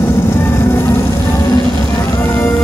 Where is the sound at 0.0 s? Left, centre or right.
Left.